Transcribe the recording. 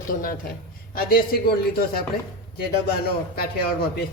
તો ના થાય. આ દેશી ગોળ લીધો છે આપણે, જે ડબ્બાનો કાઠિયાવાડમાં.